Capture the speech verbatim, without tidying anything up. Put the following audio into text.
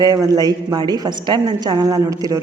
ಒಂದು ಲೈಕ್ ಮಾಡಿ. First time ನನ್ನ ಚಾನಲ್ನ ನೋಡ್ತಿರೋರು.